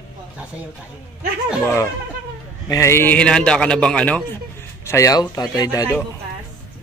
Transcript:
Sasayaw tayo. Ba, may hinahanda ka na bang ano? Sayaw, Tatay Dado? Bukas.